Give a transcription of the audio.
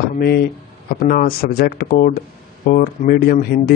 हमें अपना subject code और मीडियम हिंदी।